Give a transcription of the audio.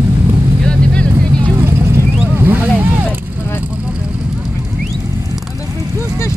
Regardez, belle, c'est les bijoux.